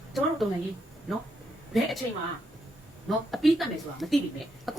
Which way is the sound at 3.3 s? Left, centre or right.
Centre.